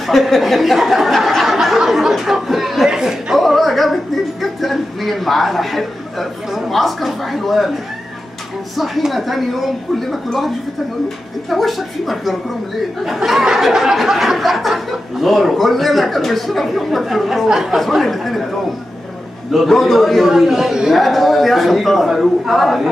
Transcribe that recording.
هو بقى جاب اتنين، جبت أنا اتنين معانا حلو في معسكر في حلوان. صحينا تاني يوم كلنا، كل واحد يشوف التاني يقول له انت وشك فيه ميركوروكروم ليه؟ زورو. كلنا كان وشنا فيه ميركوروكروم، أظن الاثنين التوم. دودو. دودو. يا دول يا شطار. فاروق.